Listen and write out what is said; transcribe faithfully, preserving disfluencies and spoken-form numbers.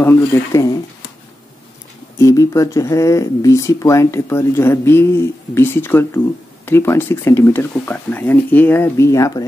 हम लोग देखते हैं ए बी पर जो है B C point पर जो है B B C equal to three point six centimetre को काटना है, यानी ए है बी यहाँ पर है।